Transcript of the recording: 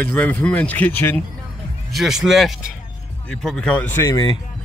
Ren from Ren's Kitchen just left. You probably can't see me.